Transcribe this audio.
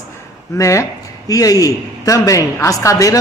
né? E aí, também as cadeiras.